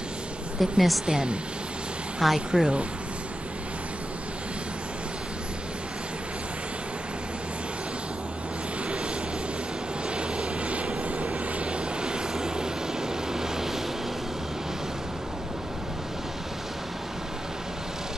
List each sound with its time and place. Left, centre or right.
0.6 s a woman's voice: centre
1.0 s speech: centre
2.1 s speech: centre
10.1 s vehicle: right